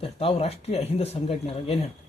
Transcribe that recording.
ತಾವು ರಾಷ್ಟ್ರೀಯ ಅಹಿಂದ ಸಂಘಟನೆಯವರು ಏನು ಹೇಳ್ತಾರೆ?